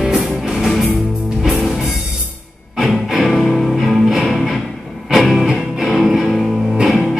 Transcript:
(no speech)